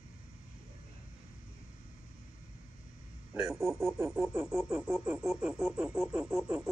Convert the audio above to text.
New.